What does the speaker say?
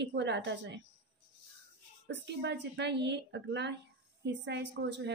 Equal आता जाए। उसके बाद जितना ये अगला हिस्सा है इसको जो है।